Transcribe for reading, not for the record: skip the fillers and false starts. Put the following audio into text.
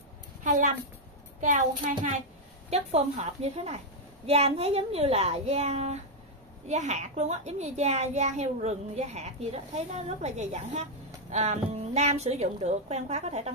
25, cao 22, chất phôm hộp như thế này. Da em thấy giống như là da hạt luôn á, giống như da heo rừng, da hạt gì đó, thấy nó rất là dày dặn ha. Nam sử dụng được, khoan khóa có thể tăng.